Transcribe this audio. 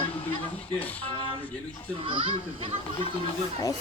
분들과 함께 오늘 예능 축제를 한번 해볼 텐데 본격적으로 이제.